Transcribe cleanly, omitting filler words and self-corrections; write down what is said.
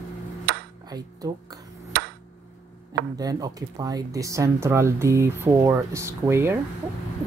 I took and then occupied the central d4 square.